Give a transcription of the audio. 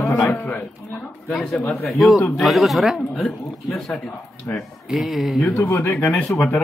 Bhattarai. Ganesh Bhattarai. YouTube. हजुरको छोरा? हजुर, मेरो साथी। ए। YouTube de Ganesh Bhattarai.